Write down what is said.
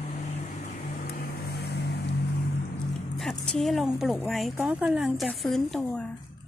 ผักที่ลงปลูกไว้ก็กำลังจะฟื้นตัว